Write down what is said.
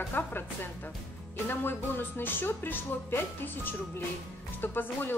40%. И на мой бонусный счет пришло 5000 рублей, что позволило